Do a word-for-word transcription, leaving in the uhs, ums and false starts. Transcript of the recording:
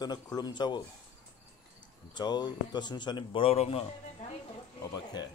Khulumjao joto swngcharni borok rok no obo khe.